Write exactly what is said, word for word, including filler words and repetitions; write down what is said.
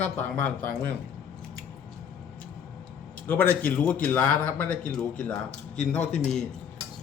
ต่างบ้านต่างเมือง ก็ไม่ได้กินหรูกินล้านะครับ ไม่ได้กินหรูกินหรากินเท่าที่มี